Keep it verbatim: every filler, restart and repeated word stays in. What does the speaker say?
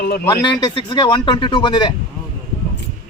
One ninety ಸಿಕ್ಸ್ಗೆ one twenty two ಬಂದಿದೆ.